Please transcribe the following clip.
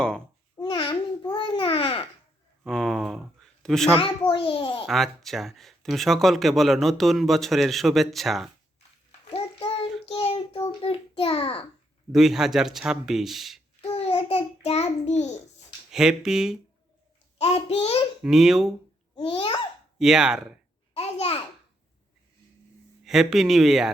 না, আমি বল না। ও, তুমি সব মা বলে। আচ্ছা, তুমি সকলকে বলো নতুন বছরের শুভেচ্ছা। নতুন শুভেচ্ছা। 2026। 2026। Happy Happy new new year. Year. Happy new year.